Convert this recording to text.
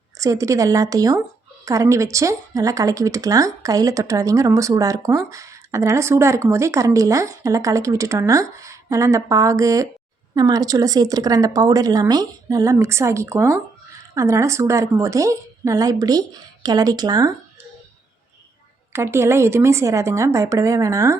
சேர்த்துட்டு இது எல்லாத்தையும் கரண்டி வச்சு நல்லா கலக்கி விட்டுக்கலாம். கையில் தொட்டுறாதீங்க, ரொம்ப சூடாக இருக்கும். அதனால் சூடாக இருக்கும் போதே கரண்டியில் நல்லா கலக்கி விட்டுட்டோம்னா நல்லா அந்த பாகு, நம்ம அரைச்சுள்ள சேர்த்துருக்கிற அந்த பவுடர் எல்லாமே நல்லா மிக்ஸ் ஆகிக்கும். அதனால் சூடாக இருக்கும்போதே நல்லா இப்படி கிளறிக்கலாம். கட்டியெல்லாம் எதுவுமே சேராதுங்க, பயப்படவே வேணாம்.